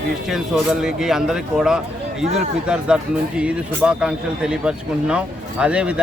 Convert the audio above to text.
Christian సోదరులకి అందరికీ కూడా ఈదుల్ ఫితర్ తరపు నుంచి ఈద్ శుభాకాంక్షలు తెలియపరచుకుంటున్నాం. అదేవిధంగా.